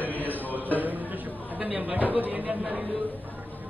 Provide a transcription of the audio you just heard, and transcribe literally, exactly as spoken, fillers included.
అంటే మేము బయటకు పోతే ఏం చేస్తున్నారు వీళ్ళు?